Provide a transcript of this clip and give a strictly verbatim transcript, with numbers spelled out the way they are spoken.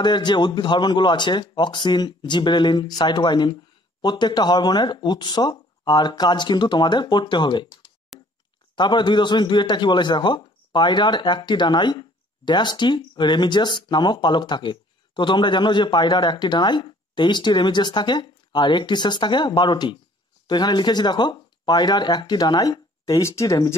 আমাদের যে উদ্ভিদ হরমোনগুলো আছে, auxin, gibberellin, cytokinin, প্রত্যেকটা হরমোনের উৎস আর কাজ কিন্তু তোমাদের পড়তে হবে। তারপরে দুই দশমিক দুই একটা কি বলেছে দেখো, পায়রার একটি ডানায় ড্যাশটি রেমিজেস নামক পালক থাকে। তো তোমরা জানো যে পায়রার একটি ডানায় তেইশটি রেমিজেস থাকে আর একটি শেষ থাকে বারোটি। তো এখানে লিখেছি দেখো, পায়রার একটি ডানায় তেইশটি রেমিজেস।